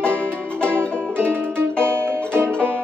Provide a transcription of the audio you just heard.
(no speech)